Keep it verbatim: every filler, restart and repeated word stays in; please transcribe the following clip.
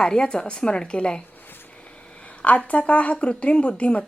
कार्याचं स्मरण केलंय. आजचा काळ हा कृत्रिम बुद्धिमत्ता.